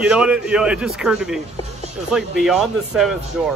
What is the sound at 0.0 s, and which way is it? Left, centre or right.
A man's voice, centre.